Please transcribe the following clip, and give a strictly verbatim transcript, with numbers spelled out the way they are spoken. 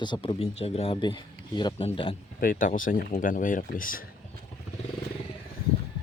Ito sa probinsya, grabe. Hirap ng daan. Pakita ko sa inyo kung gaano kahirap, guys.